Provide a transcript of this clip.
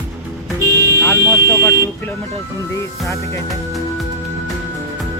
Almost ఒక 2 kilometres ఉంది traffic అయితే.